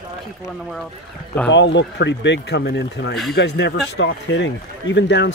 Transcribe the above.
people in the world. The ball looked pretty big coming in tonight. You guys never stopped hitting, even down.